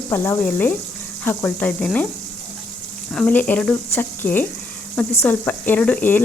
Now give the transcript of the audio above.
ಪಲಾವ್ ಎಲೆ ಹಾಕ್ಕೊಳ್ತಾ ಇದ್ದೇನೆ. ಆಮೇಲೆ 2 ಚಕ್ಕೆ ಮತ್ತು ಸ್ವಲ್ಪ 2.